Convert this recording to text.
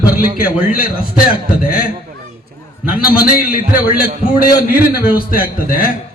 ಬರ್ಲಿಕ್ಕೆ ಒಳ್ಳೆ ರಸ್ತೆ ಆಗ್ತದೆ. ನನ್ನ ಮನೆ ಇಲ್ಲಿದ್ರೆ ಒಳ್ಳೆ ಕುಡಿಯೋ ನೀರಿನ ವ್ಯವಸ್ಥೆ ಆಗ್ತದೆ.